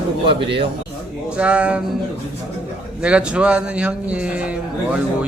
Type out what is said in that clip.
국밥이래요. 짠. 내가 좋아하는 형님. 어이구.